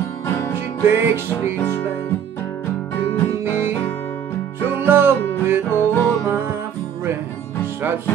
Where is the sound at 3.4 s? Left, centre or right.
Right.